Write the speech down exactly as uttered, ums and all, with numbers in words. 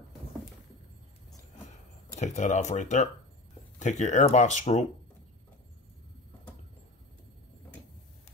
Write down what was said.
Take that off right there. Take your airbox screw.